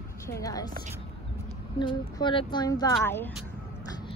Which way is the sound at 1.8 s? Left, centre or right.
Centre.